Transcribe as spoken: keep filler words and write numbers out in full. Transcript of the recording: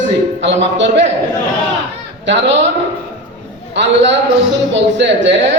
আল্লাহ মাফ করবে? কারণ আল্লাহ রসুল বলছে যে।